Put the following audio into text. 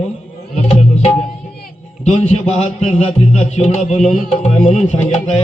लक्षात असू द्या. 272 जातीचा चिवडा बनवणं चांगला आहे म्हणून सांगायचं आहे.